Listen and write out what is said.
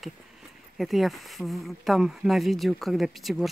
Это я там на видео, когда Пятигорск.